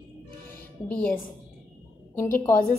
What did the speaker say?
BS। इनके कॉजेज।